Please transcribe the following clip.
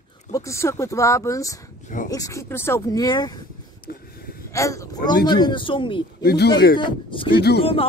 Pak een zak met wapens. Ja. Ik schiet mezelf neer. En verander in een zombie. Je moet Niet doen, Rick. weten, schiet Niet doen. door mijn